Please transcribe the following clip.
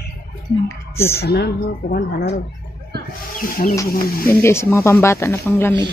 Yan guys, yung mga pambata na panglamig.